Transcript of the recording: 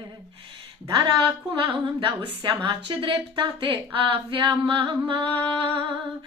Dar acum îmi dau seama ce dreptate avea mama.